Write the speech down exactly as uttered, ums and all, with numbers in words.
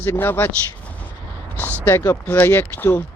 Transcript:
Zrezygnować z tego projektu.